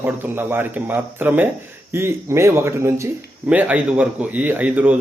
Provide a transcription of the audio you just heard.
పడుతున్న వారికి మాత్రమే ఈ మే 1 నుంచి మే 5 వరకు ఈ 5 రోజులు.